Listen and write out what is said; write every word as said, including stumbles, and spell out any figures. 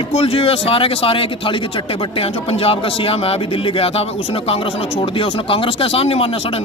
बिल्कुल जी, वे सारे के सारे एक ही थाली के चट्टे बट्टे हैं। जो पंजाब का सी एम है, अभी दिल्ली गया था, उसने कांग्रेस ने छोड़ दिया, उसने कांग्रेस का एहसान नहीं मानना साढ़े।